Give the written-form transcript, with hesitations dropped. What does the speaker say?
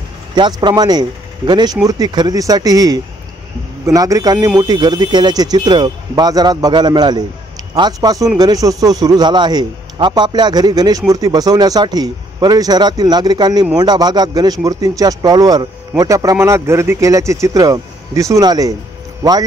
त्याचप्रमाणे गणेश मूर्ती खरेदीसाठीही नागरिकांनी मोठी गर्दी केल्याचे चित्र बाजारात बघायला मिळाले. आजपासून गणेशोत्सव सुरू झाला आहे. आपापल्या घरी गणेश मूर्ती बसवण्यासाठी परळी शहरातील नागरिकांनी मोंढा भागात गणेश मूर्तींच्या स्टॉलवर मोठ्या प्रमाणात गर्दी केल्याचे चित्र दिसून आले.